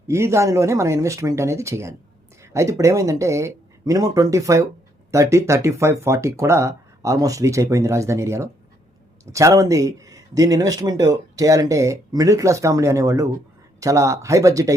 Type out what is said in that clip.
ఈ దానిలోనే మనం ఇన్వెస్ట్మెంట్ అనేది చేయాలి. అయితే ఇప్పుడు ఏమైందంటే మినిమం 25, 30, 35, 40 కూడా ఆల్మోస్ట్ రీచ్ అయిపోయింది రాజధాని ఏరియాలో. చాలామంది దీన్ని ఇన్వెస్ట్మెంట్ చేయాలంటే middle class family అనేవాళ్ళు చాలా హై బడ్జెట్.